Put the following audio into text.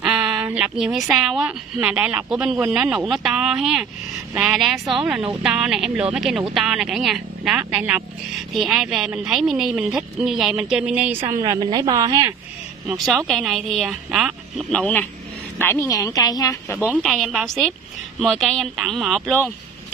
Lộc nhiều hay sao á, mà đại lộc của bên Quỳnh nó nụ nó to ha. Và đa số là nụ to nè, em lựa mấy cây nụ to nè cả nhà. Đó, đại lộc. Thì ai về mình thấy mini mình thích như vậy mình chơi mini xong rồi mình lấy bo ha. Một số cây này thì đó, nút nụ nè, 70.000 cây ha. Và 4 cây em bao ship, 10 cây em tặng một luôn.